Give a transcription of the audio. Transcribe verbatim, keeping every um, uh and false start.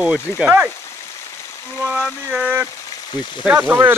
Oh, drink am. Hey! Wait, water dey comot.